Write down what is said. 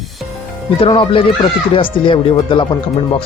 मित्रांनो, आपल्या काही प्रतिक्रिया असतील या व्हिडिओबद्दल आपण कमेंट बॉक्स.